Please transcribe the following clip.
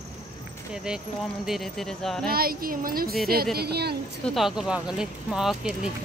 ये देख लो, हम धीरे धीरे जा रहे हैं, धीरे धीरे। तू तो आगे भाग ले, माँ अकेली।